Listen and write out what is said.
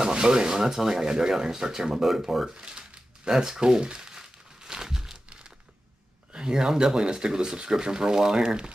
My boat ain't run. That's something I gotta do. I got there and start tearing my boat apart. That's cool. Yeah, I'm definitely gonna stick with the subscription for a while here.